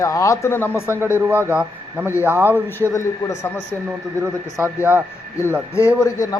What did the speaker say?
ಆತನು ನಮ್ಮ ಸಂಗಡ ಇರುವಾಗ ನಮಗೆ ಯಾವ ವಿಷಯದಲ್ಲಿ ಕೂಡ ಸಮಸ್ಯೆ ಎನ್ನುವಂಥದ್ದು ಇರೋದಕ್ಕೆ ಸಾಧ್ಯ ಇಲ್ಲ. ದೇವರಿಗೆ.